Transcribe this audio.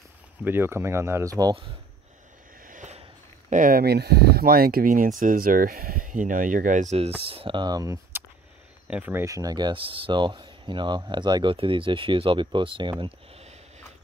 Video coming on that as well. Yeah, I mean, my inconveniences are, you know, your guys's information, I guess. So, you know, as I go through these issues, I'll be posting them and